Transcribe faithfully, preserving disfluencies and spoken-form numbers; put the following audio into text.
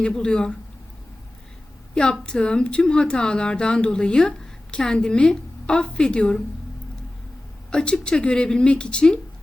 Buluyor. Yaptığım tüm hatalardan dolayı kendimi affediyorum. Açıkça görebilmek için.